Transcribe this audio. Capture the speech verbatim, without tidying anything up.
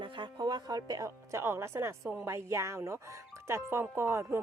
นะคะ เพราะว่าเขาไปจะออกลักษณะทรงใบยาวเนาะจัดฟอร์มกอรวม